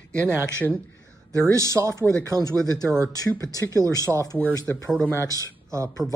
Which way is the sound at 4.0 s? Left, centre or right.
Centre.